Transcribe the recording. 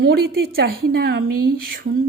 মরিতে চাহি না আমি। শূন্য।